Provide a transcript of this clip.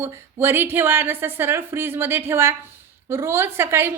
वरी ठेवा, नसता सरळ फ्रीजमध्ये ठेवा. रोज सकाळी.